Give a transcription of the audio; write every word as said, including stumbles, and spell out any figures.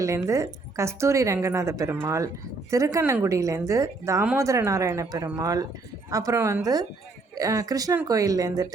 லேருந்து கஸ்தூரி ரங்கநாத பெருமாள், திருக்கண்ணங்குடியிலேருந்து தாமோதர நாராயண பெருமாள், அப்புறம் வந்து கிருஷ்ணன் கோயில்லேருந்துட்டு.